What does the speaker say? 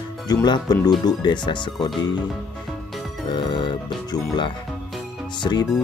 Jumlah penduduk Desa Sekodi berjumlah 1.000.